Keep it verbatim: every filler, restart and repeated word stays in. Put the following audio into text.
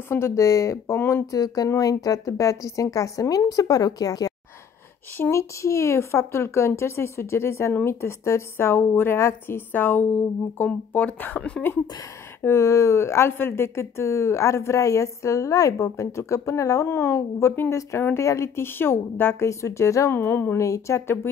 Fundul de pământ că nu a intrat Beatrice în casă. Mie nu mi se pare ok. Și nici faptul că încerci să-i sugerezi anumite stări sau reacții sau comportament uh, altfel decât uh, ar vrea ea să-l aibă, pentru că până la urmă vorbim despre un reality show. Dacă îi sugerăm omului ce ar trebui.